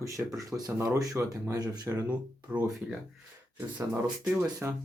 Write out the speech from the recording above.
Ще прийшлося нарощувати майже в ширину профіля. Це все наростилося.